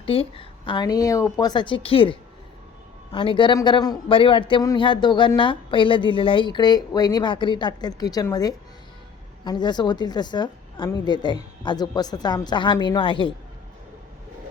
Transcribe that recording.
आणि उपवासाची खीर आणि गरम गरम बरी वाटते म्हणून ह्या दोघांना पहिलं दिलेलं आहे. इकडे वहिनी भाकरी टाकतात किचनमध्ये आणि जसं होतील तसं आम्ही देत आहे. आज उपवासाचा आमचा हा मेनू आहे.